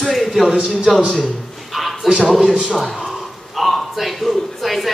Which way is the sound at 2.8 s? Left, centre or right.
Centre.